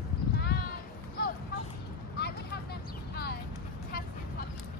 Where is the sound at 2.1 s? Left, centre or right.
Left.